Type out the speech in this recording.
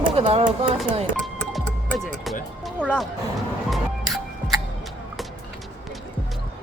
행복의 나라로 떠날 시간이다. 그지? 왜? 몰라.